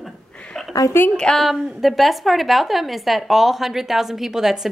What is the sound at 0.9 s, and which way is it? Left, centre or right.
Speech, left.